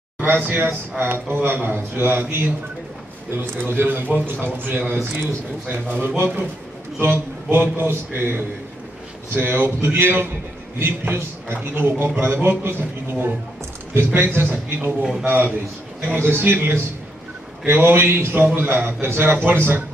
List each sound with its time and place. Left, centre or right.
0.2 s a man's voice: right
7.0 s a man's voice: right
17.6 s a man's voice: right